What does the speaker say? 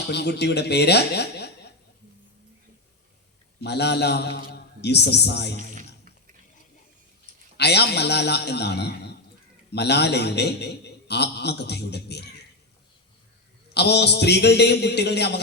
പെൺകുട്ടിയുടെ പേര് Malala Yousafzai. I am Malala എന്നാണ് മലാലയുടെ ആത്മകഥയുടെ പേര്. അപ്പോ സ്ത്രീകളുടെയും കുട്ടികളുടെയും